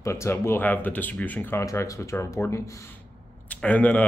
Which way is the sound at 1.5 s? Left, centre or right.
Left.